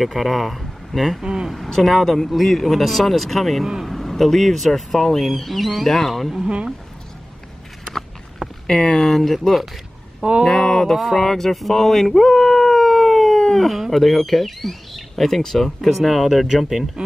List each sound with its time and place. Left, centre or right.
0.0 s speech: centre
1.2 s speech: centre
1.7 s speech: centre
8.4 s a sound: centre
8.7 s speech: left
9.0 s speech: centre
10.4 s speech: centre
10.9 s speech: centre
11.2 s speech: centre